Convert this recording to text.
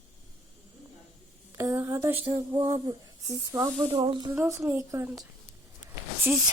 Arkadaşlar, siz abone oldunuz mu ilk önce? Siz.